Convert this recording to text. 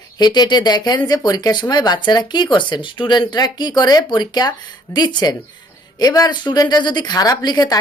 হেঁটে হেঁটে দেখেন যে পরীক্ষার সময় বাচ্চারা কি করছেন, স্টুডেন্টরা কি করে পরীক্ষা দিচ্ছেন। এবার স্টুডেন্টরা যদি খারাপ লিখে।